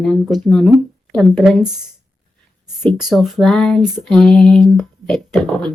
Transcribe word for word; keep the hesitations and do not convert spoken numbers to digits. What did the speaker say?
అనుకుంటున్నాను. Temperance, Six of Wands and Death.